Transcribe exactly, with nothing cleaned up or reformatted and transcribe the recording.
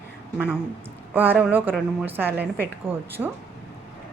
మనం వారంలో ఒక రెండు మూడు సార్లు అయినా పెట్టుకోవచ్చు.